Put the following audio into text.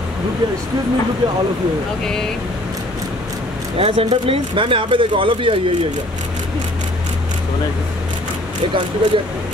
Look here, excuse me, look here, all of you. Okay. Yeah, center please. Ma'am यहाँ पे देखो, all of you, ये। एक अंशुका जी।